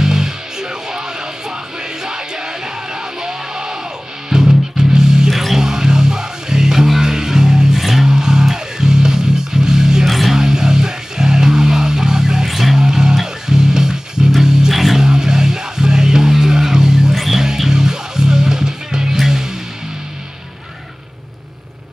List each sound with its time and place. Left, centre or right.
0.0 s music: right
5.3 s music: centre
5.6 s music: right
7.7 s music: centre
8.0 s music: right
10.0 s music: centre
10.3 s music: right
12.4 s music: centre
12.7 s music: right
14.7 s music: centre
15.0 s music: right
17.1 s music: centre
17.4 s music: right